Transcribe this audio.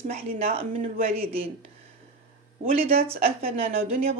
اسمح لنا من الوالدين. ولدت الفنانة دنيا.